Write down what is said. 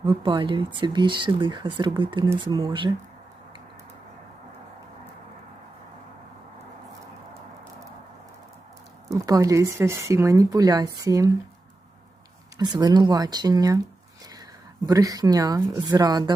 Випалюється, більше лиха зробити не зможе. Випалюються всі маніпуляції, звинувачення, брехня, зрада.